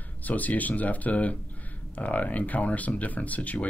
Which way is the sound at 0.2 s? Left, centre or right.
Left.